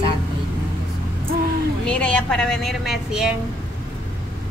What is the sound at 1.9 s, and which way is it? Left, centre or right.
A woman's voice, centre.